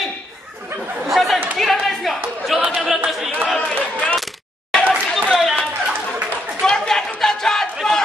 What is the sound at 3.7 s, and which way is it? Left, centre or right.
Speech, left.